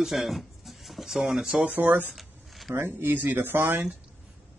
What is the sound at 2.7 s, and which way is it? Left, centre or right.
Speech, right.